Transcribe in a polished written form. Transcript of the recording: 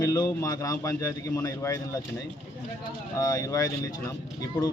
ఇల్లు మా గ్రామ పంచాయతీకి మొన్న 25 ఇళ్ళు వచ్చినాయి. 25 ఇళ్ళు ఇచ్చినాం. ఇప్పుడు.